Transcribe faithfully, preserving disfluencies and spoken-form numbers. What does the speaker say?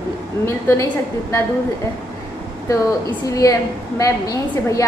मिल तो नहीं सकती उतना दूर, तो इसीलिए मैं यहीं से भैया।